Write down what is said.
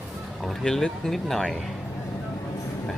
ของที่ระลึกนิดหน่อยนะ